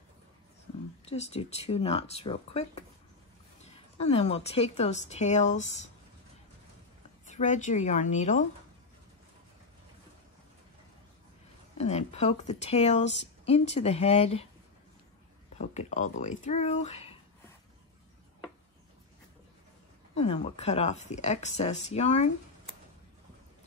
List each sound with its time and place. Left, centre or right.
1.1 s a woman's voice: left
7.2 s a woman's voice: left
11.8 s a woman's voice: left
15.5 s a woman's voice: left
20.2 s a woman's voice: left